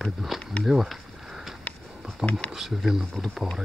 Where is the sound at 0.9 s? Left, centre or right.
Centre.